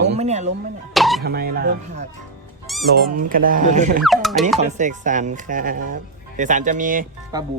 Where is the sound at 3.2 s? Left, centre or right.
Centre.